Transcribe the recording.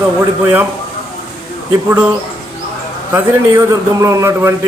ఓడిపోయాం. ఇప్పుడు కదిరి నియోజకవర్గంలో ఉన్నటువంటి